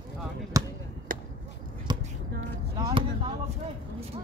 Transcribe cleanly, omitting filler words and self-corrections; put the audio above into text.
Wala ka na tawag, pre.